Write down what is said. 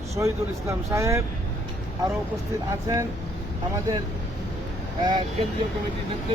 শহীদুল ইসলাম সাহেব, আরও উপস্থিত আছেন আমাদের কেন্দ্রীয় কমিটির নেতৃবৃন্দ।